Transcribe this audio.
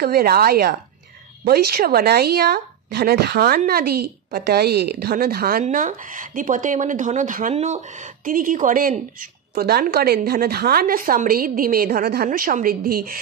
কুবেরায় বৈশ্রবণাইয়া ধনধান্যাদি পতয়ে, ধনধান্যাদি পতয়ে মানে ধনধান্য তিনি কি করেন? প্রদান করেন। ধনধান্য সমৃদ্ধি মে, ধনধান্য সমৃদ্ধি।